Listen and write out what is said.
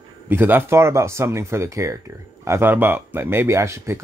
Because I thought about summoning for the character. I thought about, like, maybe I should pick